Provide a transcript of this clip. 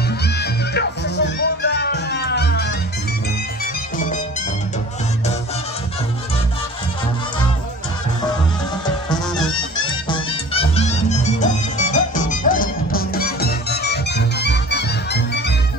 ¡No se confunda!